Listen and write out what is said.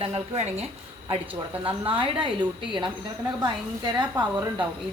നിങ്ങൾക്ക് വേണമെങ്കിൽ അടിച്ചു കൊടുക്കാം. നന്നായി ഡൈല്യൂട്ട് ചെയ്യണം. ഇതിനൊക്കെ ഭയങ്കര പവർ ഉണ്ടാവും. ഈ